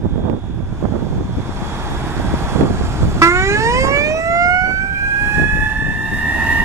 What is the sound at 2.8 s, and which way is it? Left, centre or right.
Emergency vehicle, right.